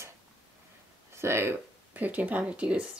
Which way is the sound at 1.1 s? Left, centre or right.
Right.